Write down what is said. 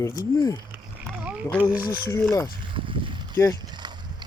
Gördün mü? Ne kadar hızlı sürüyorlar. Gel.